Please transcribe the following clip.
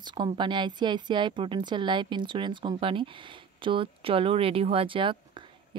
Company, ICICI Prudential Life Insurance Company. তো চলো ready হওয়া যাক।